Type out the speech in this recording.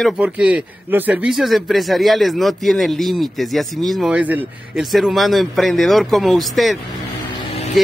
Porque los servicios empresariales no tienen límites y asimismo es el ser humano emprendedor como usted, que